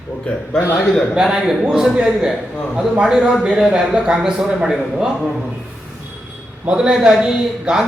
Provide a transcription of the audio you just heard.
Okay, ban ಆಗಿದೆ. Ban ಆಗಿದೆ, ಮೂರು ಸತಿ ಆಗಿದೆ. ಅದು ಮಾಡಿರೋರು ಬೇರೆಯವ್ರು ಯಾರಲ್ಲ, ಕಾಂಗ್ರೆಸ್ ಅವರೇ ಮಾಡಿರೋದು. ಮೊದಲನೇದಾಗಿ ಗಾಂಧಿ.